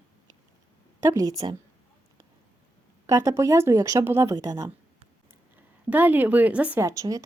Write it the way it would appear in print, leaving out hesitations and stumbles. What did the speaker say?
Tablice. Карта поїзду, якщо була видана. Далі ви засвідчуєте.